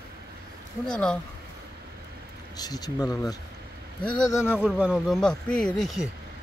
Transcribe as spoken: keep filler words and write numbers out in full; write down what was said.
Bu ne lan? Çirkin balıklar. Yaradana kurban olduğum bak bir iki.